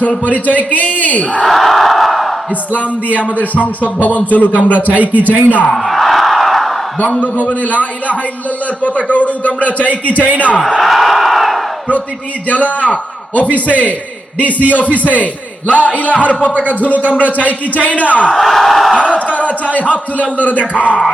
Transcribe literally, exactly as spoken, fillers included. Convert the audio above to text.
আসল পরিচয় কি? ইসলাম দিয়ে আমাদের সংসদ ভবন চলুক, আমরা চাই কি চাই না? বঙ্গভবনে লা ইলাহা ইল্লাল্লাহর পতাকা উড়ুক, আমরা চাই কি চাই না? প্রতিটি জেলা অফিসে, ডিসি অফিসে লা ইলাহার পতাকা ঝুলুক, আমরা চাই কি চাই না? কারা কারা চাই হাত তুলে আল্লাহর দেখা।